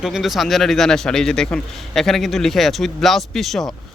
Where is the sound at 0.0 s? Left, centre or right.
Centre.